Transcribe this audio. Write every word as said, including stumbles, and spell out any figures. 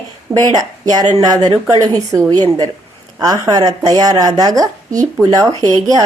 ಬೇಡ, ಯಾರನ್ನಾದರೂ ಕಳುಹಿಸು ಎಂದರು. ಆಹಾರ ತಯಾರಾದಾಗ ಈ ಪುಲಾವ್ ಹೇಗೆ.